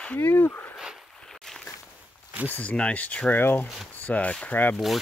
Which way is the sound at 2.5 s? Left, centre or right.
Left.